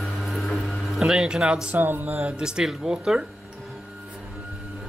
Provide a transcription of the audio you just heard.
And then you can add some distilled water.